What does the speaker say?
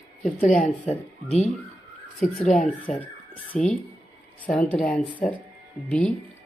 ஃபிஃப்த்துடைய answer D, சிக்ஸ்த்துடைய answer C, செவன்த்துடைய answer B.